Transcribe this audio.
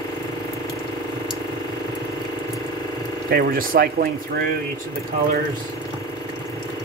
Okay, we're just cycling through each of the colors.